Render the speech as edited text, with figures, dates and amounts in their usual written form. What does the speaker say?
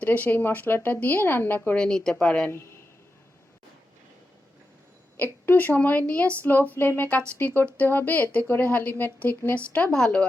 সেই মশলাটা দিয়ে রান্না করে নিতে পারেন। একটু সময় নিয়ে স্লো ফ্লেমে কাজটি করতে হবে, এতে করে হালিমের থিকনেসটা ভালো।